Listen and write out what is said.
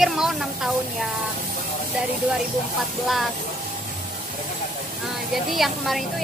Mau 6 tahun ya, dari 2014. Nah, jadi yang kemarin itu.